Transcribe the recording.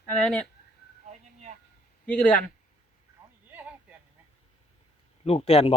อะไรเนี่ย พี่กระเดือน ลูกแตนบ่